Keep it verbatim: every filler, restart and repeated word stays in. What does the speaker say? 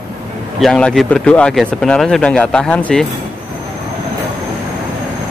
Yang lagi berdoa guys, sebenarnya sudah nggak tahan sih.